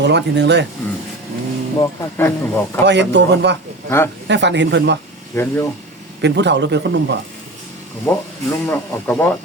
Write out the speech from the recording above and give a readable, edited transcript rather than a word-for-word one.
รางวัลที่หนึ่งเลย บอกค่ะ บอก พอเห็นตัวเพิ่นบ่ ฮะ ในฝันเห็นเพิ่นบ่ เห็นอยู่ เป็นผู้เฒ่าหรือเป็นคนหนุ่มพ่อ ก็บ่นุ่มเนาะก็บ่